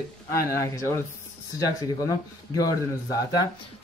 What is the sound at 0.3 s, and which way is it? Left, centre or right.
Speech, centre.